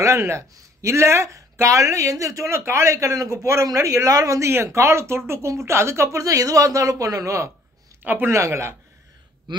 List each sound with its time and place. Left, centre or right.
0.0 s speech: right
8.0 s speech: right
8.3 s speech: right
9.5 s speech: right